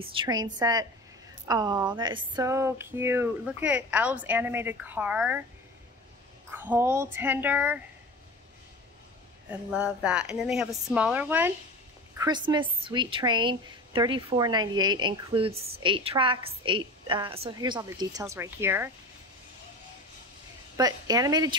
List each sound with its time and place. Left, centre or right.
0.0 s speech: right
6.5 s speech: centre
9.7 s a woman's voice: centre
12.2 s a woman's voice: centre
20.7 s speech: centre